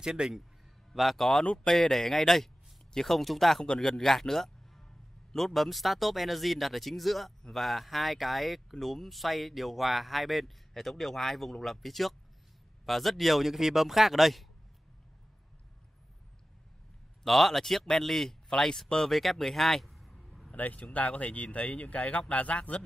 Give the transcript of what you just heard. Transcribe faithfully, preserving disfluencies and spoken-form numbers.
Trên đỉnh và có nút P để ngay đây, chứ không chúng ta không cần gần gạt nữa. Nút bấm Start Stop Engine đặt ở chính giữa và hai cái núm xoay điều hòa hai bên, hệ thống điều hòa hai vùng độc lập phía trước và rất nhiều những cái phím bấm khác ở đây. Đó là chiếc Bentley Flying Spur W mười hai. Ở đây chúng ta có thể nhìn thấy những cái góc đa giác rất.